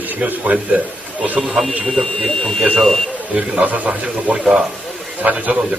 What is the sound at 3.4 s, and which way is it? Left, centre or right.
A man's voice, right.